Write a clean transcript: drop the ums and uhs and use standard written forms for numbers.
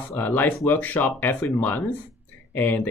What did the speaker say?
A live workshop every month, and